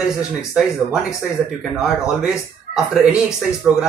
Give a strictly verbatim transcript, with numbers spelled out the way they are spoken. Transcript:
Exercise, the one exercise that you can add always after any exercise program.